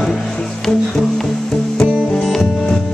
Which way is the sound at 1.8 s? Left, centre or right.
Centre.